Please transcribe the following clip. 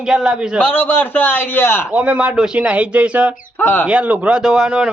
ઘેર લાવી છે. બરોબર છે આઈડિયા. ઓમે માર ડોશી નાહી જ જઈશ. હા. ઘેર લુગડો ધોવાનો.